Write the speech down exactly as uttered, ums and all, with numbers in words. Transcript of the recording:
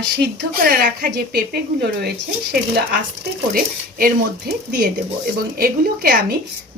সিদ্ধ করে রাখা যে পেঁপেগুলো রয়েছে সেগুলো আস্তে করে এর মধ্যে দিয়ে দেব এবং এগুলোকে আমি।